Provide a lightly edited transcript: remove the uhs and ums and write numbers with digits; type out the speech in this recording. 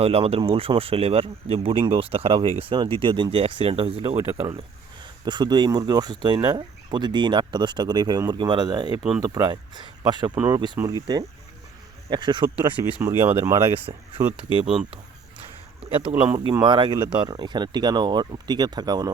হলো আমাদের মূল সমস্যা হলো এবার যে বুডিং ব্যবস্থা খারাপ হয়ে গেছে, মানে দ্বিতীয় দিন যে অ্যাক্সিডেন্টটা হয়েছিল ওইটার কারণে। তো শুধু এই মুরগির অসুস্থ হয় না, প্রতিদিন 8টা 10টা করে এইভাবে মুরগি মারা যায়। এই পর্যন্ত প্রায় 515 পিস মুরগিতে 170-80 পিস মুরগি আমাদের মারা গেছে শুরু থেকে এই পর্যন্ত। তো এতগুলো মুরগি মারা গেলে তো আর এখানে টিকে থাকা মানে।